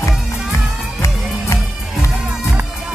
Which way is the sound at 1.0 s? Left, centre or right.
Left.